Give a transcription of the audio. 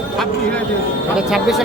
এটা 26।